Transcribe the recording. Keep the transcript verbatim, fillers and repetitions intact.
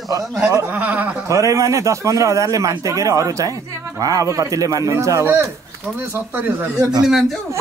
थोरैमा नै दस पन्ध्र हजारले मान्थे के अरे अरू चाहिँ उहाँ अब कतिले मान्नुहुन्छ अब? सत्तरी हजार। यतिले मान्छे।